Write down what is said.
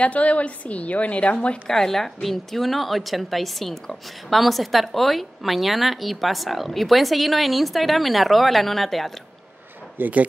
Teatro de Bolsillo en Erasmo Escala 2185. Vamos a estar hoy, mañana y pasado. Y pueden seguirnos en Instagram en @lanonateatro. Y aquí.